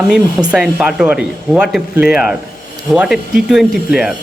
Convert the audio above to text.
Shamim Hossain Patwari, what a player, what a T20 player.